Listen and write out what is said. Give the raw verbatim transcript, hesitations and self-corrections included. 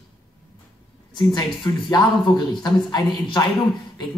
Sind seit fünf Jahren vor Gericht, haben jetzt eine Entscheidung wegen